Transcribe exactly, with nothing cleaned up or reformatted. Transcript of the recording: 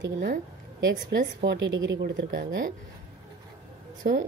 பார்த்தீங்கன்னா X plus forty degree கொடுத்துருக்காங்க. So.